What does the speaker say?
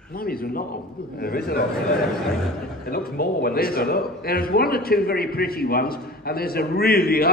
Blimey, there's a lot of them. There is a lot of them. It looks more when they stood up. There's one or two very pretty ones, and there's a really